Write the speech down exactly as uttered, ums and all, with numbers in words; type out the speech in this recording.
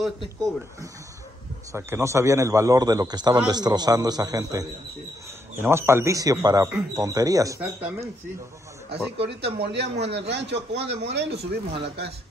Todo este es cobre. O sea, que no sabían el valor de lo que estaban Ah, no, no, destrozando esa gente. no sabían, sí. Y nomás para el vicio, para tonterías. Exactamente, sí. Así que ahorita molíamos en el rancho Juan de Morelos, subimos a la casa.